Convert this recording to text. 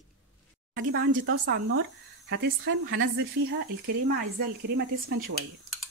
هجيب عندي طاسه على النار هتسخن وهنزل فيها الكريمة، عايزاه الكريمة تسخن شوية.